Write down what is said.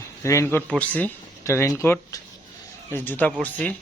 Raincoat পরছি, একটা raincoat, এই জুতা পরছি।